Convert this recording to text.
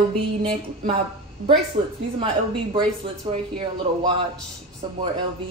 LV neck, my bracelets. These are my LV bracelets right here. A little watch, some more LV.